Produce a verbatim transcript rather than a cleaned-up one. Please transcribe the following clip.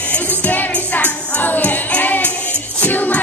It's a scary sound. Oh yeah, eh. Too much.